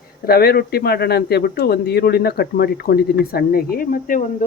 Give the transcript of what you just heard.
ರವೆ ರೊಟ್ಟಿ ಮಾಡೋಣ ಅಂತ ಹೇಳ್ಬಿಟ್ಟು ಒಂದು ಈರುಳ್ಳಿನ ಕಟ್ ಮಾಡಿ ಇಟ್ಕೊಂಡಿದ್ದೀನಿ ಸಣ್ಣಗೆ. ಮತ್ತು ಒಂದು.